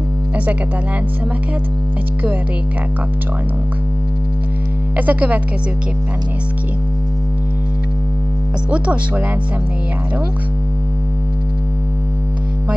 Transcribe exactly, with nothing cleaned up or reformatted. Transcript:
Ezeket a láncszemeket egy körré kell kapcsolnunk. Ez a következőképpen néz ki. Az utolsó láncszemnél járunk, majd